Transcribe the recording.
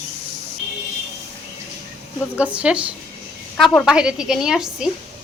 গোছ শেষ, কাপড় বাইরে থেকে নিয়ে আসছি।